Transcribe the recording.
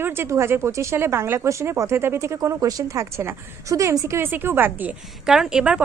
যে 2025 সালে বাংলা কোয়েশ্চেনে পথের দাবি থেকে কোনো কোয়েশ্চেন থাকছে না, শুধু এমসিকিউ এসএকিউ বাদ দিয়ে। কারণ এবার।